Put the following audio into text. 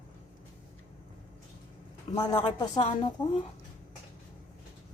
Malaki pa sa ano ko.